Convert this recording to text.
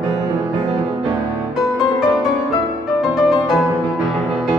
(no speech)